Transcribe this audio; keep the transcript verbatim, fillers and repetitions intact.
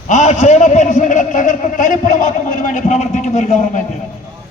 ആ ക്ഷേമ പെൻഷനുകളെ തകർത്ത് തരിപ്പണമാക്കുന്നതിന് വേണ്ടി പ്രവർത്തിക്കുന്ന ഒരു ഗവൺമെന്റ്.